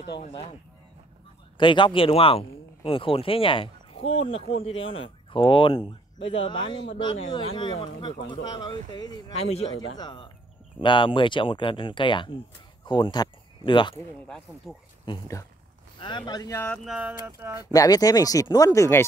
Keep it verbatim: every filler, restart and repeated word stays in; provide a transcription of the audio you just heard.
To không bán. Cây góc kia đúng không? Ừ, khôn thế nhỉ? Khôn là khôn thế đéo này. Khôn. Bây giờ bán nhưng mà đôi này bán bây giờ được khoảng độ hai mươi triệu rồi bán. À, mười triệu một cây à? Ừ. Khôn thật. Được. Thế thì mới bán không thua. Ừ, được. À, bảo thì nhà, mẹ biết thế mình xịt luôn từ ngày.